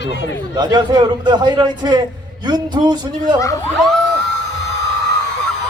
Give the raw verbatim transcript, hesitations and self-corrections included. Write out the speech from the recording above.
하겠습니다. 안녕하세요, 여러분들. 하이라이트의 윤두준입니다. 반갑습니다.